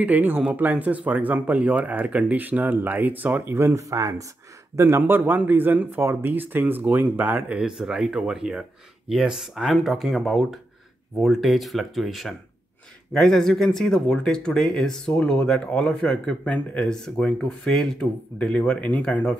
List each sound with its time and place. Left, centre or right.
0.0 s speech: right
3.5 s speech: right
4.7 s speech: right
7.7 s speech: centre